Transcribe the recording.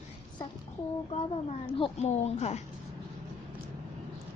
สักครู่ก็ประมาณ6 โมงค่ะ